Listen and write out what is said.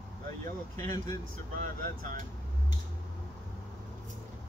That yellow can didn't survive that time.